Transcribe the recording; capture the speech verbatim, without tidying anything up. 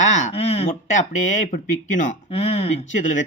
ம். முட்டை அப்படியே இப்படி பிக்கணும். ம். பிச்சு இதுல.